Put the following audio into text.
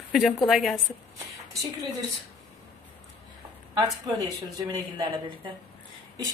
Hocam kolay gelsin. Teşekkür ederiz. Artık böyle yaşıyoruz Cemilegillerle birlikte.